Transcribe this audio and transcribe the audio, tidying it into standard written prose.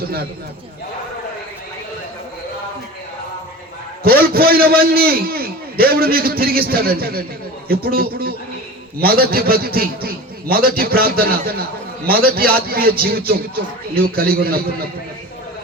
కోల్పోయినవన్నీ దేవుడు నీకు తిరిగిస్తాడండి. ఎప్పుడు? మొదటి భక్తి, మొదటి ప్రార్థన, మొదటి ఆత్మీయ జీవితం నువ్వు కలిగి ఉన్నప్పుడు.